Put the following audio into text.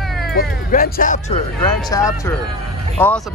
What, Grand Chapter. Grand Chapter. Awesome.